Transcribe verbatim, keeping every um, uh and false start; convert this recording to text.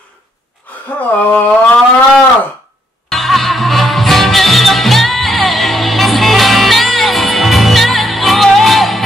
Ah.